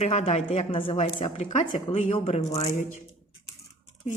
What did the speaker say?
Пригадайте, як називається аплікація, коли її обривають.